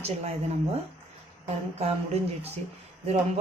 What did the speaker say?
இதை நம்ம பாருங்க, முடிஞ்சிடுச்சு. இது ரொம்ப.